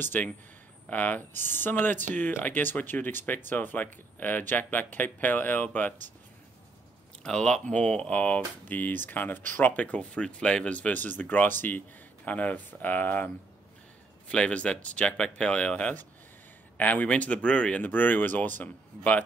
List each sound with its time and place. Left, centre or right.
0.0 s speech: left
7.2 s speech: centre
14.3 s speech: centre